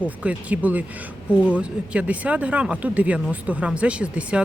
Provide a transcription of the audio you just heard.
Ті були по 50 грам, а тут 90 грам за 60.